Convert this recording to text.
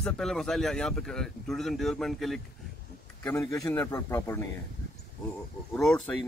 सबसे पहले मसाइल यहाँ पे टूरिज्म डेवलपमेंट के लिए communication network proper नहीं है, रोड सही।